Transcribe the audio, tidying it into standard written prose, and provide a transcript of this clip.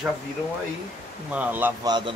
Já viram aí uma lavada.